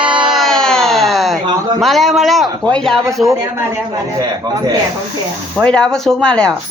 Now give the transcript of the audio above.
มาแล้ว มาแล้ว หวยดาวพระศุกร์ มาแล้ว มาแล้ว ของแท้ ของแท้ ของแท้ หวยดาวพระศุกร์มาแล้ว